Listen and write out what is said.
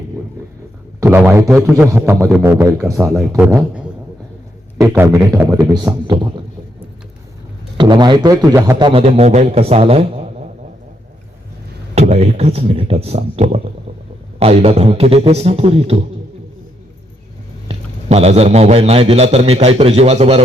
तुला माहित आहे तुझ्या हातामध्ये मोबाईल कसा आलाय पोरा? एका मिनिटामध्ये मी सांगतो बघ. तुला माहित आहे तुझ्या हातामध्ये मोबाईल कसा आलाय? तुला एकाच मिनिटात सांगतो बघ. आईला धमकी देतेस ना पुरी तू, मला जर मोबाईल नाही दिला तर मी काहीतरी जीवाचं बरं.